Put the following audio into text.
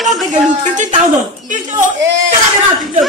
No dey look 15,000.